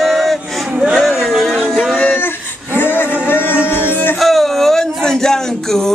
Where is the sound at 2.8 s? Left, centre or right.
Left.